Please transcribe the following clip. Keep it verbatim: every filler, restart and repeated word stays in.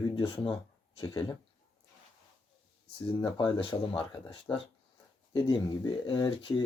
Videosunu çekelim. Sizinle paylaşalım arkadaşlar. Dediğim gibi eğer ki